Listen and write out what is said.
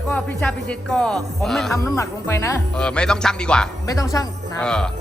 ก็พี่ชาติพิชิตก็ผมไม่ทำน้ำหนักลงไปนะ เออไม่ต้องชั่งดีกว่า ไม่ต้องชั่งนะ เออ